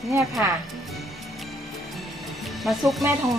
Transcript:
เนี่ยค่ะ มาซุปแม่ทอง